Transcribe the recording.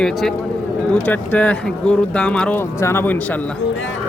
হয়েছে। দু চারটা গরুর দাম আরও জানাবো ইনশাল্লাহ।